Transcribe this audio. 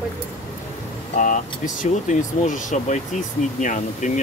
А без чего ты не сможешь обойтись ни дня? Например,